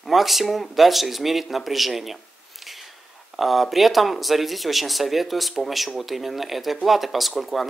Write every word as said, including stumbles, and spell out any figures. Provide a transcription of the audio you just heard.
максимум, дальше измерить напряжение. При этом зарядить очень советую с помощью вот именно этой платы, поскольку она